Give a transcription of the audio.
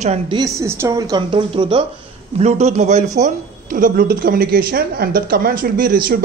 And this system will control through the Bluetooth mobile phone, through the Bluetooth communication, and that commands will be received.